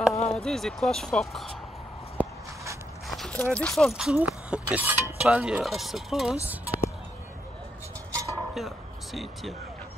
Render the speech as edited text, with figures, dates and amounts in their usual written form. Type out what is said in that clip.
This is the clutch fork. This one too is value, I suppose. Yeah, see it here.